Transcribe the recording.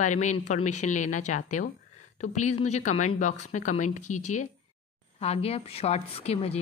बारे में इंफॉर्मेशन लेना चाहते हो तो प्लीज़ मुझे कमेंट बॉक्स में कमेंट कीजिए। आगे आप शॉर्ट्स के मज़े।